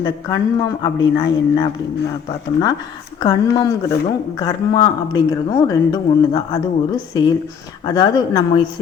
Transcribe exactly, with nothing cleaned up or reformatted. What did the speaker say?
இந்த கண்மம் அப்படின்னா என்ன அப்படின்னு பார்த்தோம்னா, கண்மம்ங்கிறதும் கர்மா அப்படிங்கிறதும் ரெண்டும் ஒன்று தான். அது ஒரு செயல். அதாவது நம்ம.